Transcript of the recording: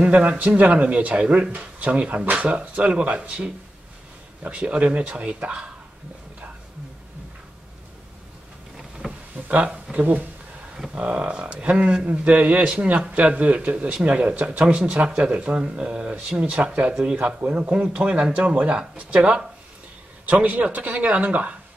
진정한 의미의 자유를 정립하는 데서 썰과 같이 역시 어려움에 처해 있다. 그러니까 결국 현대의 심리학자들, 정신철학자들 또는 심리철학자들이 갖고 있는 공통의 난점은 뭐냐? 첫째가 정신이 어떻게 생겨나는가?